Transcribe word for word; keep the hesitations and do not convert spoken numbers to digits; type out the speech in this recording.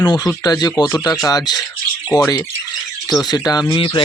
ওষুধটা যে কতটা কাজ করে, তো সেটা আমি।